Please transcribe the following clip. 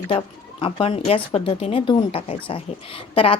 एकदा आपण याच पद्धतीने धुवून टाकायचं आहे. तर.